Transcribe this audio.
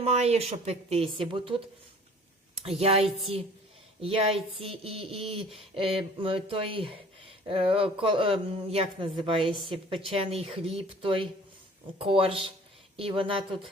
Має що пектися, бо тут яйці і той, як називається, печений хліб, той корж. І вона тут.